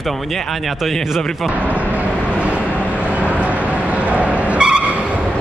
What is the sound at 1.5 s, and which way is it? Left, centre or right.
Speech, right.